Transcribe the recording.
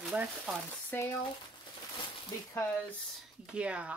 Left on sale because, yeah,